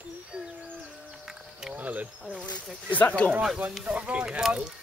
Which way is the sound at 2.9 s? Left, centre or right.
Left.